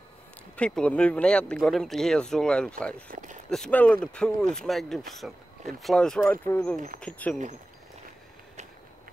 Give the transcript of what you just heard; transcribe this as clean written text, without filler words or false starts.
People are moving out, they've got empty houses all over the place. The smell of the poo is magnificent. It flows right through the kitchen.